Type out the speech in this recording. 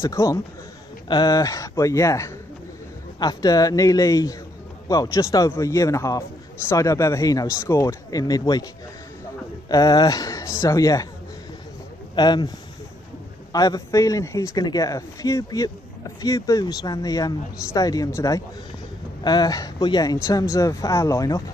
To come. But yeah, after nearly, well, just over a year and a half, Saido Berahino scored in midweek. So yeah, I have a feeling he's going to get a few boos around the stadium today. But yeah, in terms of our lineup,